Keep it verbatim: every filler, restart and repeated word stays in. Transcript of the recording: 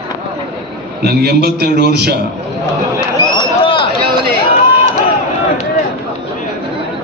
ನನಗೆ ಎಂಬತ್ತೆರಡು ವರ್ಷ.